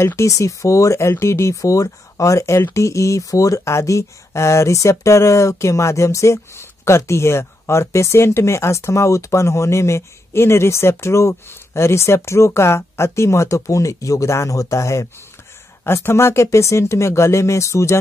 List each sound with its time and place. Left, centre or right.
0.0 s speech: left
15.8 s speech: left